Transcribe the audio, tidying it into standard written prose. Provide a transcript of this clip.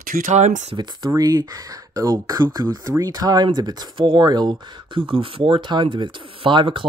2 times. If it's 3, it'll cuckoo 3 times. If it's 4, it'll cuckoo 4 times. If it's 5 o'clock,